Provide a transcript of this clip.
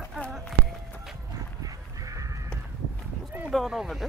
What's going on over there?